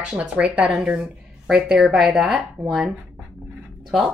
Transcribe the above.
Let's write that under right there by that, 1/12.